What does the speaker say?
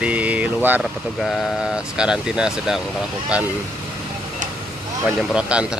Di luar petugas karantina sedang melakukan penyemprotan.